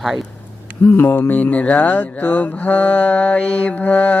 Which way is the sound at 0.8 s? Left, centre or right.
Left.